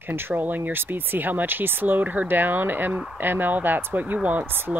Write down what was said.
Controlling your speed. See how much he slowed her down, ML, that's what you want. Slow.